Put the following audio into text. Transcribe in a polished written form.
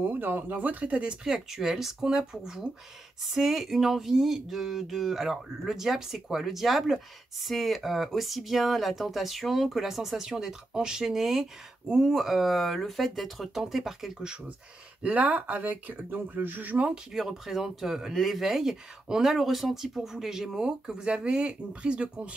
Dans votre état d'esprit actuel, ce qu'on a pour vous, c'est une envie de... Alors, le diable, c'est quoi? Le diable, c'est aussi bien la tentation que la sensation d'être enchaîné ou le fait d'être tenté par quelque chose. Là, avec donc le jugement qui lui représente l'éveil, on a le ressenti pour vous les Gémeaux que vous avez une prise de conscience.